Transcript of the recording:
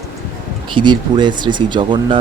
খিদিরপুরে Shri Shri Jagannath.